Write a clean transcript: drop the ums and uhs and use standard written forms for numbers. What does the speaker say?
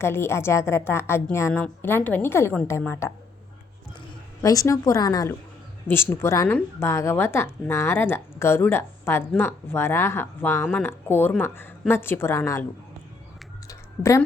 ఆకలి, అజాగ్రత్త, అజ్ఞానం ఇలాంటివన్నీ కలిగి ఉంటాయి అన్నమాట. వైష్ణవ పురాణాలు: విష్ణు పురాణం, భాగవత, నారద, గరుడ, పద్మ, వరాహ, వామన, కూర్మ, మత్స్య పురాణాలు. బ్రహ్మ.